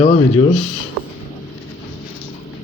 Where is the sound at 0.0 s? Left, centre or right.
Centre.